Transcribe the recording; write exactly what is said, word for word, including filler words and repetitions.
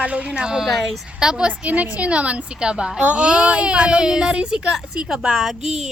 Follow nyo na ako, Ah. guys. Tapos, i-next nyo naman si Kabagis. Oo, i-follow nyo na rin si, Ka- si Kabagi.